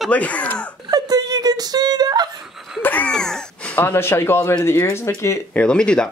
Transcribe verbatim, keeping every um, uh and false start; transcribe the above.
Like, I think you can see that. Oh no, should I go all the way to the ears, Mickey? Here, let me do that.